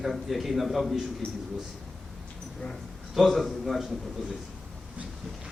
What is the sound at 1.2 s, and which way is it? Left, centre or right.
Speech, left.